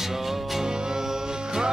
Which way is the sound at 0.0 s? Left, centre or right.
Centre.